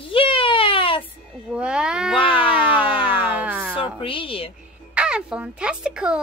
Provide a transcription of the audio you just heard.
Yes! Wow! Wow! So pretty. I'm fantastical.